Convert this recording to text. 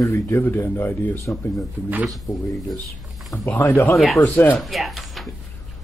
Dividend idea is something that the Municipal League is behind 100%. Yes.